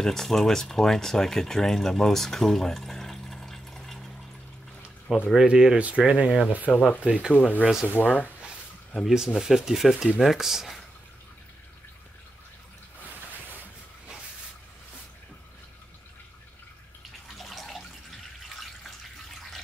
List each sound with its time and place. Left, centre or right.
0.0 s speech: centre
5.1 s speech: centre
5.8 s speech: right
6.7 s speech: centre
7.0 s speech: centre
7.3 s speech: left
9.0 s speech: centre
17.4 s water: centre